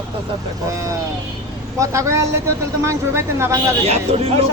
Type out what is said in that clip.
কথা কই আনলে তো তাহলে তো মাংস পাইতেন না বাংলাদেশে। এতটি লোক।